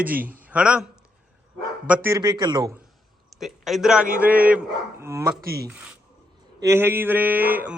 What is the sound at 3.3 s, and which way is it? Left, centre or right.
A man's voice, centre.